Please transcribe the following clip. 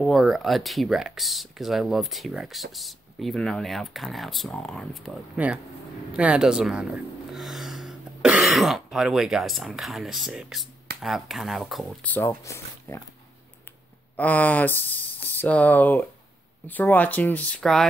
Or a T-Rex, because I love T-Rexes. Even though they have kind of have small arms, but yeah. Yeah, it doesn't matter. By the way, guys, I'm kind of sick. I kind of have a cold, so yeah. So, thanks for watching. Subscribe.